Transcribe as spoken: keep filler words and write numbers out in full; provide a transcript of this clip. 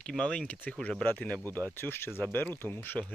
Такі маленькі, цих уже брати не буду, а цю ще заберу, тому що.